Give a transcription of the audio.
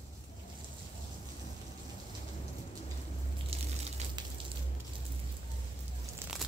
(no speech)